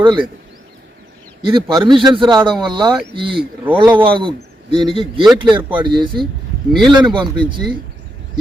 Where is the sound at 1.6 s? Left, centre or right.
Centre.